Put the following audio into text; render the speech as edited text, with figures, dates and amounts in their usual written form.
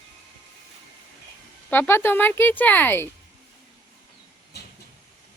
পাপা, তোমার কি চাই?